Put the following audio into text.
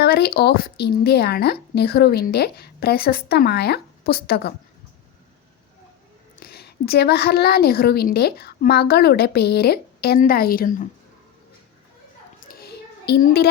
Discovery of ഇന്ത്യയാണ് നെഹ്റുവിന്റെ പ്രശസ്തമായ പുസ്തകം. ജവഹർലാൽ നെഹ്റുവിന്റെ മകളുടെ പേര് എന്തായിരുന്നു? ഇന്ദിര.